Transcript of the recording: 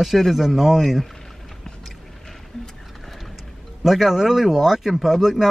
That shit is annoying. Like, I literally walk in public now.